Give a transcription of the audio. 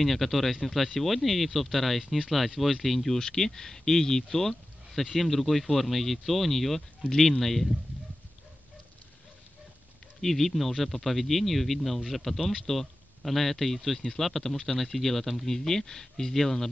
Которая снесла сегодня яйцо, вторая снеслась возле индюшки, и яйцо совсем другой формы, яйцо у нее длинное. И видно уже по поведению, видно уже по том, что она это яйцо снесла, потому что она сидела там в гнезде и сделана.